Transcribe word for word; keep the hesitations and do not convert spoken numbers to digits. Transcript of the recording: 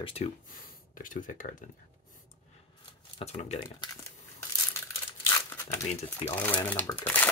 There's two. There's two thick cards in there. That's what I'm getting at. That means it's the auto and a numbered card.